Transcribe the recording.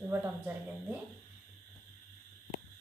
ఇవ్వటం జరిగింది.